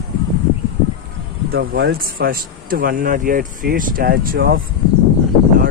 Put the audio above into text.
The world's first 108 feet statue of Lord.